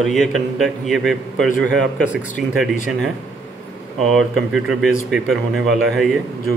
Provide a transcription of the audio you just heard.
और ये पेपर जो है आपका 16th addition है और computer based paper होने वाला है ये, जो।